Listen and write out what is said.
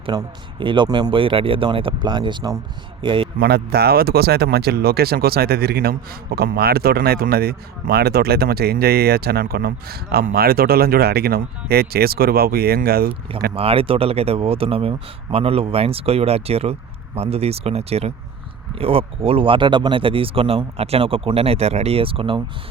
చెప్పినాం. ఈ లోపు మేము పోయి రెడీ చేద్దామని అయితే ప్లాన్ చేసినాం. ఇక మన దావత్ కోసం అయితే మంచి లొకేషన్ కోసం అయితే తిరిగినాం. ఒక మాడి తోటనైతే ఉన్నది. మాడి తోటలో అయితే మంచిగా ఎంజాయ్ చేయొచ్చు అని అనుకున్నాం. ఆ మాడి తోటలను కూడా అడిగినాం, ఏ చేసుకోరు బాబు ఏం కాదు. ఇక మాడి తోటలకైతే పోతున్నాం మేము. మనోళ్ళు వైన్స్ కూడా వచ్చారు, మందు తీసుకొని వచ్చారు. ఒక కూల్ వాటర్ డబ్బానైతే తీసుకున్నాం. అట్లనే ఒక కుండనైతే రెడీ చేసుకున్నాం.